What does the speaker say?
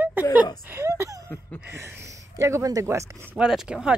Teraz! Ja go będę głaskać. Władeczkiem, chodź.